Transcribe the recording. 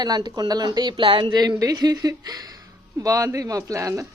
ఇలాంటి కుండలు ఉంటే ఈ ప్లాన్ చేయండి, బాగుంది మా ప్లాన్.